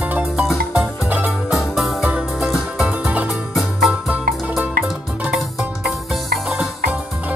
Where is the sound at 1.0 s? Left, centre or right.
Right.